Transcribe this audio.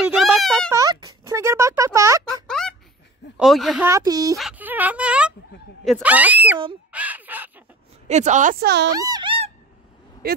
You get a buck, buck, buck? Can I get a buck, buck, buck? Oh, you're happy. It's awesome. It's awesome. It's